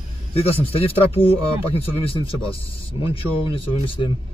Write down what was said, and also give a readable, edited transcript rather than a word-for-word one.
Zítra jsem stejně v trapu, a pak něco vymyslím třeba s Mončou, něco vymyslím.